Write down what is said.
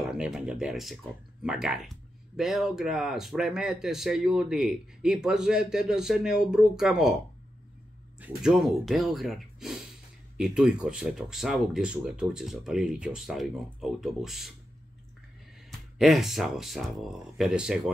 Nemanja dere se ko magare. Beograd, spremete se, ljudi, i pazete da se ne obrukamo. Uđomo u Beograd i tu i kod Svetog Savu, gdje su ga Turci zapalili, će ostavimo autobus. E, Savo, Savo, 50 godina.